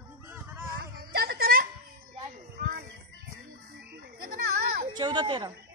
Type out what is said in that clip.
14-13।